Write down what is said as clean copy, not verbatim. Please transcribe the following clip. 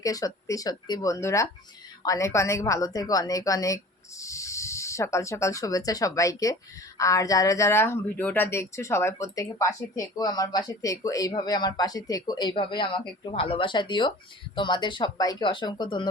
সত্যি সত্যি বন্ধুরা, অনেক অনেক ভালো থেকো, অনেক অনেক সকাল সকাল শুভেচ্ছা সবাইকে। আর যারা যারা ভিডিওটা দেখছো সবাই প্রত্যেকে পাশে থেকো, আমার পাশে থেকো, এইভাবে আমার পাশে থেকো, এইভাবেই আমাকে একটু ভালোবাসা দিও। তোমাদের সবাইকে অসংখ্য ধন্যবাদ।